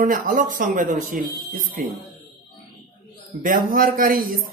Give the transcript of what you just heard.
আলোক সংবেদনশীল স্ক্রিন। ব্যবহারকারী।